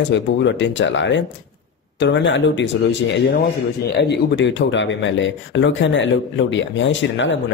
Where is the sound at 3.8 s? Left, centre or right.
Left.